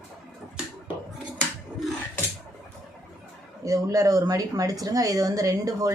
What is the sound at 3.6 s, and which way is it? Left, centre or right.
Speech, right.